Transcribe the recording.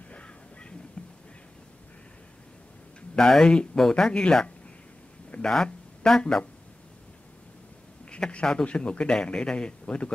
Đại Bồ Tát Di Lặc đã tác độc. Chắc sao tôi xin một cái đèn để đây, bởi tôi.